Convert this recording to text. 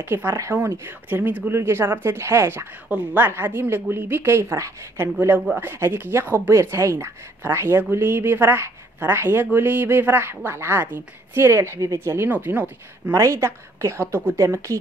كيفرحوني وترمي تقولوا لي جربت هاد الحاجة، والله العظيم لا قولي بي كيفرح. كنقول هذيك هي خبيرت هاينه، فرح يا قولي بي فرح، فرح يا قولي بي فرح، والله العظيم. سيري يا الحبيبة ديالي، نوضي نوضي، مريضه كيحطوا قدامك.